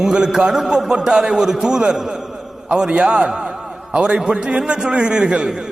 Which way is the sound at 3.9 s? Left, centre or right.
Right.